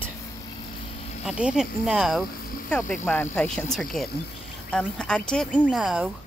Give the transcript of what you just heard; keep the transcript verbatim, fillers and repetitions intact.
I didn't know, look how big my impatiens are getting. Um, I didn't know.